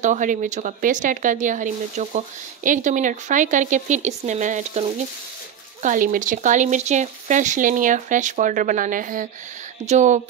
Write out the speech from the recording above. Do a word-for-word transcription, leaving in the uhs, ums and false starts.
तो हरी मिर्चों का पेस्ट ऐड कर दिया। हरी मिर्चों को एक दो मिनट फ्राई करके फिर इसमें मैं ऐड करूँगी काली मिर्चें। काली मिर्चें फ्रेश लेनी है, फ्रेश पाउडर बनाना है। जो।